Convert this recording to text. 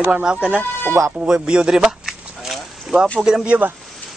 Warm up ka na. O, gwapo ba view diri ba? Gwapo gid ang view ba?